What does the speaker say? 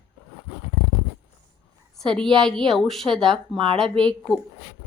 ಸರಿಯಾಗಿ ಔಷಧ ಮಾಡಬೇಕು.